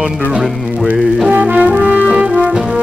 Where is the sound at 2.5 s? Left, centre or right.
Centre.